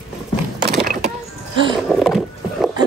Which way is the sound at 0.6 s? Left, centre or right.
Right.